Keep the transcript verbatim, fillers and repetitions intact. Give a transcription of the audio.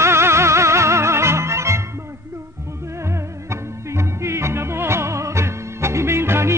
Mas no podés fingir amor y me engañar.